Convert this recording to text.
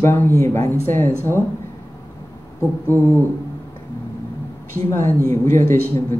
지방이 많이 쌓여서 복부 비만이 우려되시는